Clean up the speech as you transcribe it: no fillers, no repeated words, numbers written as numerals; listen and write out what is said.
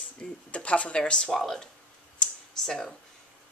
The puff of air swallowed. So.